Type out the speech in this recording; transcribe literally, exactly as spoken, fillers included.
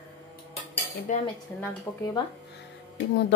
ଏବେ ଆମେ ଛେନାକୁ ପକାଇବା। ମୁଁ।